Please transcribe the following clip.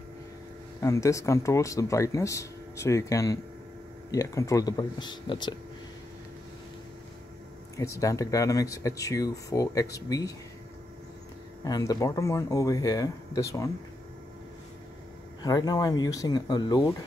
And this controls the brightness, so you can, yeah, control the brightness. That's it. It's Dantec Dynamics HU4XB. And the bottom one over here, this one, right now I'm using a load.